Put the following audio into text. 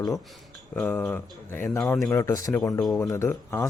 എന്നാണോ നിങ്ങൾ ടെസ്റ്റിന് കൊണ്ടുപോകുന്നത് ആ.